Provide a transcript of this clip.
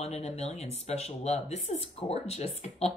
One in a million special love. This is gorgeous,